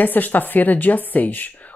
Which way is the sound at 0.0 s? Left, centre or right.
Left.